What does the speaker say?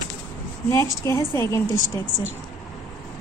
Next क्या है? Secondary structure.